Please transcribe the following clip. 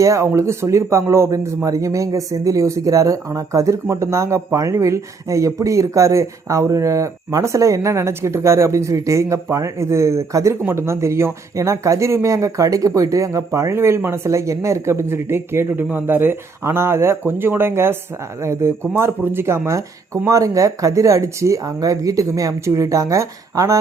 அவங்களுக்கு சொல்லியிருப்பாங்களோ அப்படின்ற மாதிரியுமே இங்கே செந்தில் யோசிக்கிறாரு. ஆனால் கதிருக்கு மட்டும்தாங்க பழனிவேல் எப்படி இருக்காரு, அவர் மனசுல என்ன நினச்சிக்கிட்டு இருக்காரு அப்படின்னு சொல்லிட்டு இங்கே இது கதிருக்கு மட்டும்தான் தெரியும். ஏன்னா கதிருமே அங்கே கடைக்கு போயிட்டு அங்கே பழனிவேல் மனசுல என்ன இருக்கு அப்படின்னு சொல்லிட்டு கேட்டுட்டுமே வந்தார். ஆனால் அதை கொஞ்சம் கூட இங்கே இது குமார் புரிஞ்சிக்காம குமாருங்க கதிரை அடித்து அங்கே வீட்டுக்குமே அமுச்சு விட்டுட்டாங்க. ஆனால்